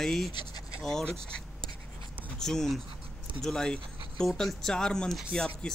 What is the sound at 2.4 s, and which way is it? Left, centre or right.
Speech, centre.